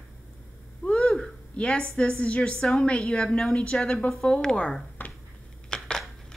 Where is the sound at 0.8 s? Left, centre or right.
Centre.